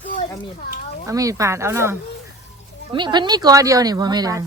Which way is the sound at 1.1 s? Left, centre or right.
Centre.